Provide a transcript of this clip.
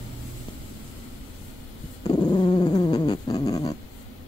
(no speech)